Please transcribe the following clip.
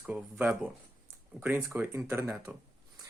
Вебу, українського інтернету.